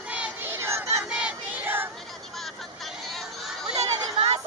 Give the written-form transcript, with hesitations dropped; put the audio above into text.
പുനരധിവാസം.